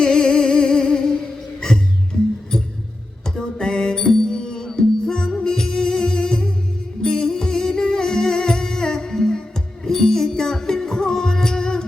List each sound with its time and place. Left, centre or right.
0.0 s music: centre
3.2 s music: centre